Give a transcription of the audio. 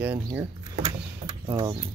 Again here.